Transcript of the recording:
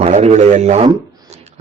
மலர்களையெல்லாம்.